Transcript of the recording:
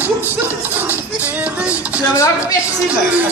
Sia la pesi mai.